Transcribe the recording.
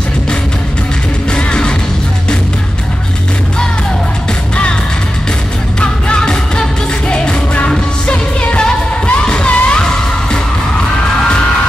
Shake it up, break it down. Oh, I'm gonna flip this game around. Shake it up, break it.